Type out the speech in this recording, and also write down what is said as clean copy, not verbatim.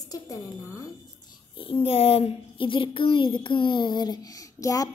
Step என்னென்னா, இங்கே இதற்கும் இதுக்கும் ஒரு கேப்.